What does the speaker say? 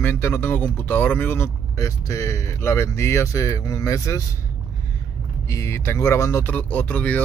No tengo computadora, amigos, no, la vendí hace unos meses y tengo grabando otros videos.